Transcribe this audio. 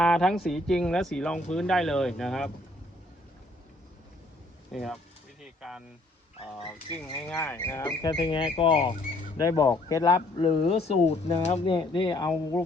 ทั้งสีจริงและสีรองพื้นได้เลยนะครับ นี่ครับวิธีการ กลิ้งง่ายๆนะครับ แค่ที่แงะก็ได้บอกเคล็ดลับหรือสูตรนะครับนี่ที่เอาลูก